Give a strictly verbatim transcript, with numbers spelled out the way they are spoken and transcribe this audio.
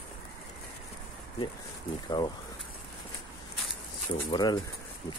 Не, никого. Все убрали.